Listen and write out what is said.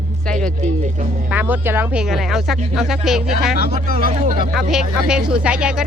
ไส้โรตีปามดจะร้องเพลงอะไร เอาสักเพลงสิคะ ปามดก็ร้องคู่กับ เอาเพลงสู่สายใจก็